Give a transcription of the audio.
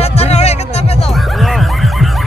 ᱛᱟᱨᱟ ᱚᱲᱮᱡ ᱠᱟᱱ ᱛᱟᱯᱮ ᱫᱚ᱾